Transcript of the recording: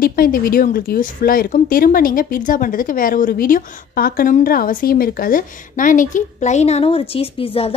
கண்டிப்பாக இந்த வீடியோ உங்களுக்கு யூஸ்ஃபுல்லாக இருக்கும். திரும்ப நீங்கள் பீட்சா பண்ணுறதுக்கு வேறு ஒரு வீடியோ பார்க்கணுன்ற அவசியம் இருக்காது. நான் இன்றைக்கி ப்ளைனான ஒரு சீஸ் பீட்சா தான்.